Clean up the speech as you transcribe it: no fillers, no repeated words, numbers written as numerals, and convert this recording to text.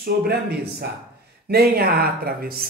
Sobre a mesa, nem a atravessar.